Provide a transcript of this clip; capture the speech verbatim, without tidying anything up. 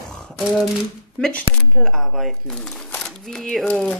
Ähm, mit Stempel arbeiten. Wie, äh,